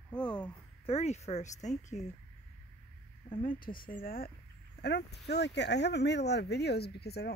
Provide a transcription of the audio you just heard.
Whoa, 31st, thank you. I meant to say that. I don't feel like I haven't made a lot of videos because I don't